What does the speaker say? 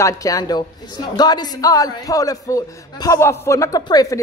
God can do. God is all powerful. Powerful. I could pray for this.